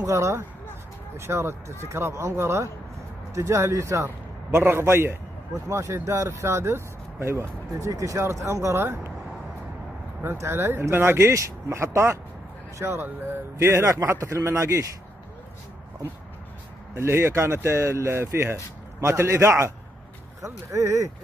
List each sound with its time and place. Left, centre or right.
0.0 s speech: right
7.7 s speech: right
10.2 s speech: right
16.9 s speech: right
20.4 s speech: right